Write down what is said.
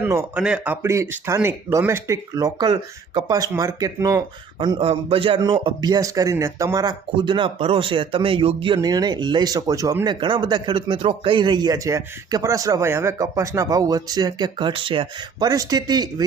અને આપણી સ્થાનિક ડોમેસ્ટિક લોકલ કપાસ માર્કેટનો બજારનો અભ્યાસ કરીને તમારા ખુદના ભરોસે તમે યોગ્ય નિર્ણય લઈ શકો છો. અમને ઘણા બધા ખેડૂત મિત્રો કહી રહ્યા છે કે પરાશરાભાઈ, હવે કપાસના ભાવ વધશે કે ઘટશે? પરિસ્થિતિ.